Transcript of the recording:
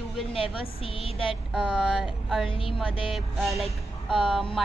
You will never see that अळणीमध्ये like.